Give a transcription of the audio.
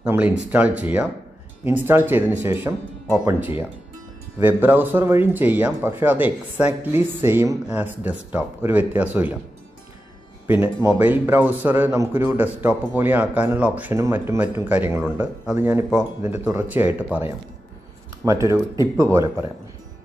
നമ്മൾ ഇൻസ്റ്റാൾ ചെയ്യാം. ഇൻസ്റ്റാൾ ചെയ്തതിന് ശേഷം ഓപ്പൺ ചെയ്യാം. വെബ് ബ്രൗസർ വഴിയും ചെയ്യാം, പക്ഷേ അത് exactly same as desktop, ഒരു വ്യത്യാസമില്ല. പിന്നെ മൊബൈൽ ബ്രൗസർ നമുക്കൊരു ഡെസ്ക്ടോപ്പ് പോലെ ആക്കാനുള്ള ഓപ്ഷനും മറ്റും മറ്റും കാര്യങ്ങളുണ്ട്. അത് ഞാനിപ്പോൾ ഇതിന്റെ തുടർച്ചയായിട്ട് പറയാം, മറ്റൊരു ടിപ്പ് പോലെ പറയാം.